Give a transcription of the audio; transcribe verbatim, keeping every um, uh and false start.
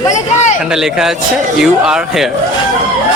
এখানটা লেখা আছে you are here.